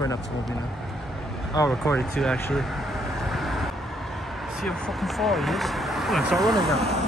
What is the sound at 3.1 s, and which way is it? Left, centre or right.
Vehicle, centre.